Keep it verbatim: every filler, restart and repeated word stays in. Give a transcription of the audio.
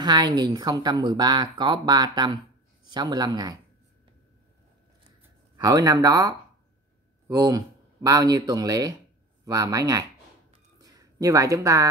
hai nghìn không trăm mười ba có ba trăm sáu mươi lăm ngày. Hỏi năm đó gồm bao nhiêu tuần lễ và mấy ngày? Như vậy chúng ta.